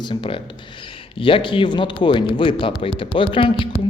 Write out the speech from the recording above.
Цим проектом. Як і в ноткоїні, ви тапаєте по екранчику.